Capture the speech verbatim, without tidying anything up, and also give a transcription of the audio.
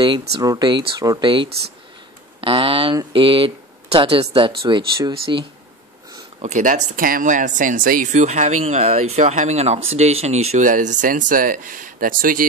Rotates, rotates, rotates, and it touches that switch. You see? Okay, that's the cam wear sensor. If you having uh, if you're having an oxidation issue, that is a sensor that switch.